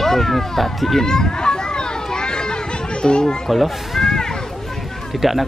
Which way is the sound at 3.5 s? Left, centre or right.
Centre.